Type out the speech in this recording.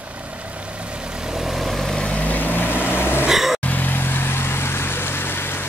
(no speech)